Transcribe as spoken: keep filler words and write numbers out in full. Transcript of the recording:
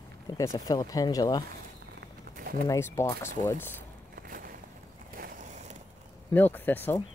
I think that's a Filipendula. And the nice boxwoods. Milk thistle.